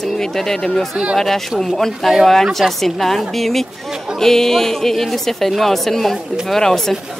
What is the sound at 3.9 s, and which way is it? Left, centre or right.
Speech, centre.